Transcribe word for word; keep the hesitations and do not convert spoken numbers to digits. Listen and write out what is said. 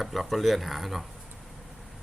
เราก็เลื่อนหาเนาะ